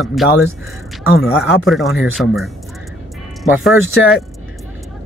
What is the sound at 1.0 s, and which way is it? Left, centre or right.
Speech, left.